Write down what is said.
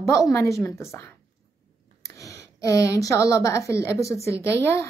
طبقوا management صح. ان شاء الله بقى في ال episodes الجاية.